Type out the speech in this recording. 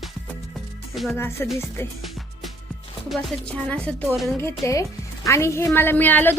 हे बघा, असं दिसतंय. खूप असं छान असं तोरण घेतले आणि हे मला मिळालं.